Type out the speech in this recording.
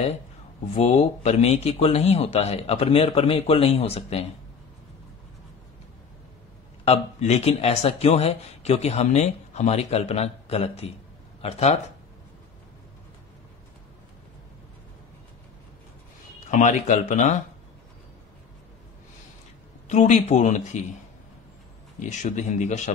वो परिमेय के इक्वल नहीं होता है। अपरिमेय और परिमेय इक्वल नहीं हो सकते हैं। अब लेकिन ऐसा क्यों है? क्योंकि हमने हमारी कल्पना गलत थी, अर्थात हमारी कल्पना त्रुटिपूर्ण थी। ये शुद्ध हिंदी का शब्द।